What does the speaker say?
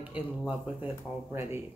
In love with it already.